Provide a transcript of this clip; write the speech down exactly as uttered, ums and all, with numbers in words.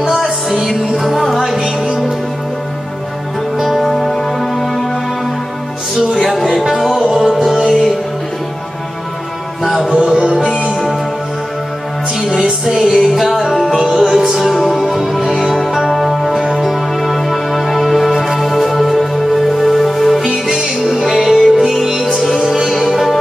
我心看见，思念的土地，若无你，这个世间无自由。彼冷的天气。